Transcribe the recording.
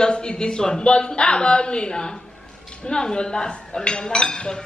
Just eat this one. But how about me now? No, I'm your last. I'm your last.